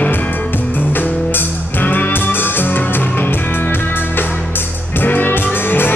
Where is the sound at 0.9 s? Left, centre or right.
Left.